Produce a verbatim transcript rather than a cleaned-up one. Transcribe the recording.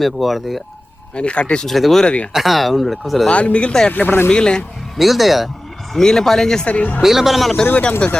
మేపుకోవడదు ఇక. కానీ కట్టేసి ఉంచలేదు, కుదరదు ఇక. ఉండడు, కుదరదు. పాలు మిగులుతాయి ఎట్లా ఎప్పుడన్నా మిగిలిన? మిగులుతాయి కదా. మిగిలిన పాలు ఏం చేస్తారు ఇక? మిగిలిన పాలు మళ్ళీ పెరుగు పెట్టి అమ్ముతాం సార్.